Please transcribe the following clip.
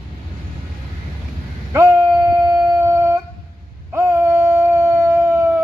Guard!